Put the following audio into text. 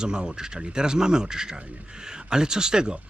Mało oczyszczalni. Teraz mamy oczyszczalnię. Ale co z tego?